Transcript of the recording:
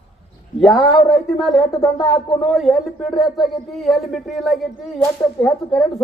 ಯಾವ ರೈತ ಮೇಲೆ ಎಷ್ಟು ದಂಡ ಹಾಕೋನು, ಎಲ್ಲಿ ಪೀಡ್ರಿ ಹೆಚ್ಚಾಗೈತಿ, ಎಲ್ಲಿ ಮೀಟ್ರಿ ಇಲ್ಲ ಆಗೈತಿ, ಎಷ್ಟು ಹೆಚ್ಚು ಕರೆಂಟ್.